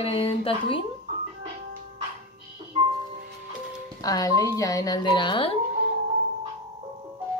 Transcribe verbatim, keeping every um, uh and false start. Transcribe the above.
En Tatooine. A Leia en Alderaan.